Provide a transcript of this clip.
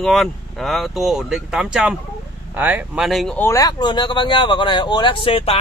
Ngon. Đó, tua ổn định 800. Đấy, màn hình OLED luôn nha các bác nhá. Và con này OLED C8.